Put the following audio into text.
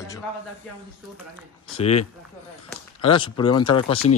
Arrivava dal piano di sopra, Sì. Adesso proviamo a entrare qua a sinistra.